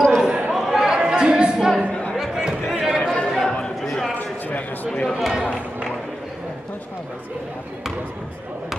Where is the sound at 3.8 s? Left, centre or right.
Centre.